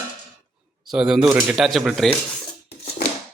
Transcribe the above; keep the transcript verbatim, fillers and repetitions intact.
So இது வந்து ஒரு டிட்டாச்சபிள் ட்ரே.